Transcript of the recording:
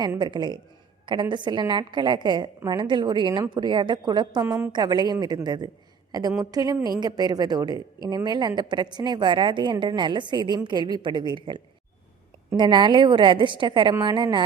நண்பர்களே, கடந்த சில நாட்களாக மனதில் ஒரு இனம் புரியாத குழப்பமும் கவலையும் இருந்தது. அது முற்றிலும் நீங்க பெறுவதோடு இனிமேல் அந்த பிரச்சனை வராது என்ற நல்ல செய்தியும் கேள்விப்படுவீர்கள். இந்த நாளே ஒரு அதிர்ஷ்டகரமான நாள்.